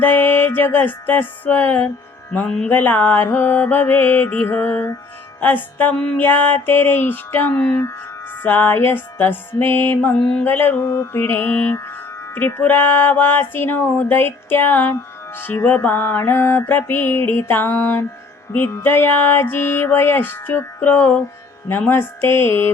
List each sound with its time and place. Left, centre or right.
0.0 s music: left
10.8 s mantra: left
11.2 s music: left